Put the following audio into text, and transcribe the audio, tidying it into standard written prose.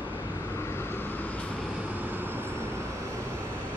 (no speech)